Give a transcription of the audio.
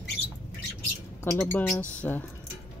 Kalabasa.